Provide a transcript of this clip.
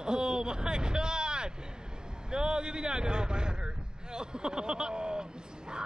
Oh my God! No, give me that. Oh, my head hurts. Oh.